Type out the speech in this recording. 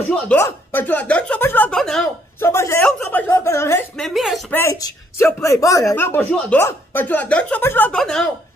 Bajulador? Bajulador, eu não sou bajulador, não. Eu não sou bajulador, não. Me respeite, seu playboy. Meu bajulador? Bajulador, eu não sou bajulador, não.